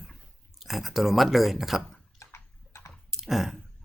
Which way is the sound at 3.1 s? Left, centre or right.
Centre.